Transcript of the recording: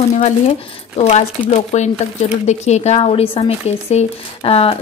होने वाली है। तो आज की ब्लॉग को एंड तक जरूर देखिएगा। उड़ीसा में कैसे